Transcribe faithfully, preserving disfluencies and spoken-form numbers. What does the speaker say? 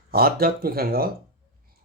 ఆధ్యాత్మికంగా.